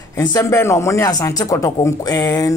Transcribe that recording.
Nsɛm bɛn na wɔn ne Asante Kɔtɔkɔ.